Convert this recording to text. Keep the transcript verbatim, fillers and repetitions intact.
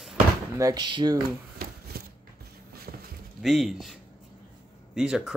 Next shoe. These. These are